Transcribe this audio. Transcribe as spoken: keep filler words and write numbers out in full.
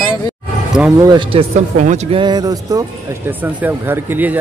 तो हम लोग स्टेशन पहुंच गए हैं दोस्तों। स्टेशन से अब घर के लिए जा।